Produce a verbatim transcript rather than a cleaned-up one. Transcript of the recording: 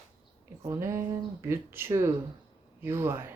이거는 뮤츠 유알.